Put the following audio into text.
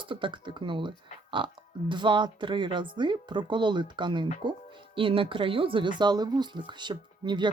Так тикнули, а 2-3 рази прокололи тканинку і на краю зав'язали вузлик, щоб ні в